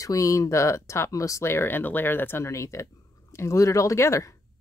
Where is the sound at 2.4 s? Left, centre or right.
Left.